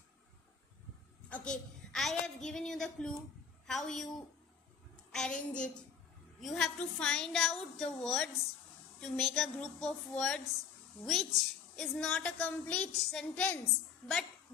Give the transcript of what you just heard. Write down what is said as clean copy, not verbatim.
Okay, I have given you the clue how you arrange it. You have to find out the words to make a group of words which is not a complete sentence, but